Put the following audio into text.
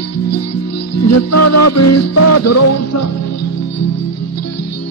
Nieznana wyspa gorąca.